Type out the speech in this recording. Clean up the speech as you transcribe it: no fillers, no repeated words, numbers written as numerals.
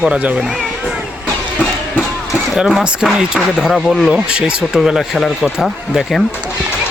করা যাবে না। এর মাঝখানে এই চোখে ধরা পড়লো সেই ছোটোবেলা খেলার কথা। দেখেন।